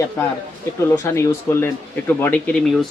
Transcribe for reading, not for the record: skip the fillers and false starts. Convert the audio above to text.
আপনার একটু lotion use করলেন, একটু body cream use.